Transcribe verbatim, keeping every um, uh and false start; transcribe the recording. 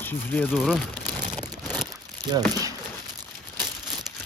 Çiftliğe doğru geldik.